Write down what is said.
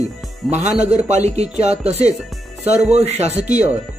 महानगरपालिकेच्या तसेच सर्व शासकीय.